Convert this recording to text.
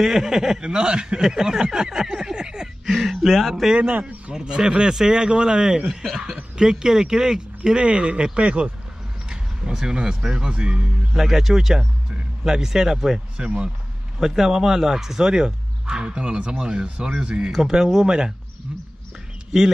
No. Le da pena. Corta. Se fresea, ¿cómo la ve? ¿Qué quiere? ¿Quiere espejos? Vamos a hacer unos espejos y... La cachucha. Sí. La visera, pues. Sí, man. Ahorita vamos a los accesorios. Ahorita nos lanzamos a los accesorios y... Compré un boomerang. Y le